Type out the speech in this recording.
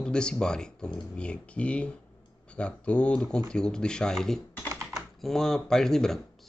Desse body. Então, vou vir aqui, pegar todo o conteúdo, deixar ele uma página em branco.